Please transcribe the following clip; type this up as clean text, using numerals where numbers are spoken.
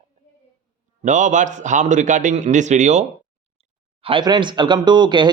No birds harmed recording in this video. Hi friends, welcome to KH.